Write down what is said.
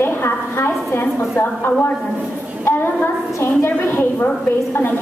They have high sense of self-awareness. Elephants change their behavior based on a